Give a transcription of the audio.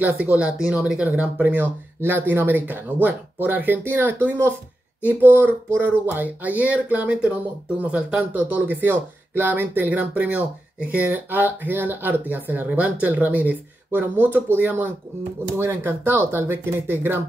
Clásico Latinoamericano, Gran Premio Latinoamericano. Bueno, por Argentina estuvimos y por Uruguay. Ayer claramente no estuvimos al tanto de todo lo que ha sido claramente el Gran Premio General Artigas en la revancha del Ramírez. Bueno, muchos podíamos, no hubiera encantado tal vez que en este Gran